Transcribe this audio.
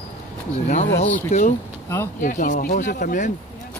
The Navajos too? Huh? Los Navajos también.